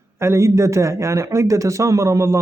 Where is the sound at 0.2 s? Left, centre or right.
Right.